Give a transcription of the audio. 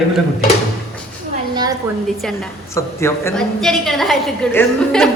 കുട്ടി. വല്ലാതെ പൊന്തിച്ചണ്ട. സത്യം. ഒറ്റടിക്കണതായിട്ട്. എന്ത്?